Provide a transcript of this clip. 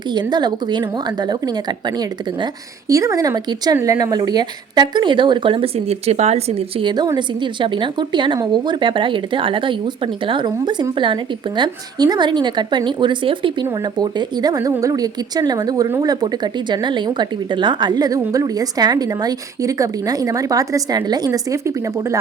எந்த அளவுக்கு வேணுமோ அந்த அளவுக்கு நீங்கள் கட் பண்ணி எடுத்துக்கோங்க. இது வந்து நம்ம கிச்சனில் நம்மளுடைய டக்குன்னு ஏதோ ஒரு குழம்பு சிந்திருச்சு, பால் சிந்திருச்சு, ஏதோ ஒன்று சிந்திருச்சு அப்படின்னா குட்டியாக நம்ம ஒவ்வொரு பேப்பராக எடுத்து அழகாக யூஸ் பண்ணிக்கலாம். ரொம்ப சிம்பிளான டிப்புங்க. இந்த மாதிரி நீங்கள் கட் பண்ணி ஒரு சேஃப்டி பின் ஒன்றை போட்டு இதை வந்து உங்களுடைய கிச்சனில் வந்து ஒரு நூலை போட்டு கட்டி ஜன்னல்லையும் கட்டி விட்டுடலாம். அல்லது உங்களுடைய ஸ்டாண்ட் இந்த மாதிரி இருக்குது அப்படின்னா இந்த மாதிரி பாத்திர ஸ்டாண்டில் இந்த சேஃப்டி பின்னை போட்டு.